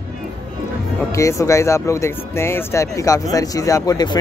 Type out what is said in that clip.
Okay so guys आप लोग देख सकते हैं इस टाइप की काफ़ी सारी चीज़ें आपको डिफरेंट।